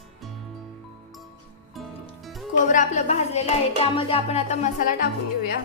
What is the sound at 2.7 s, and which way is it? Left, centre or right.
Hands, left.